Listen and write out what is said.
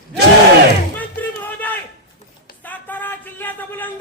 मंत्री महोदय, सातारा जिल्ह्याचा बुलंद.